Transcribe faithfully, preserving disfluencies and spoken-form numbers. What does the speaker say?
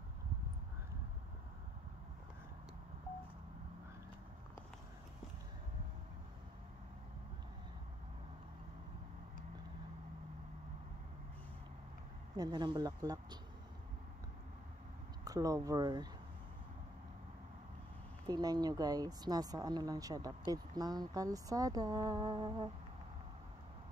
Ganda ng bulaklak. Clover. Tingnan nyo guys, nasa ano lang siya, dapit ng kalsada.